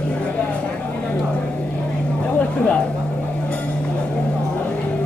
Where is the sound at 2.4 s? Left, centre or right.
Left.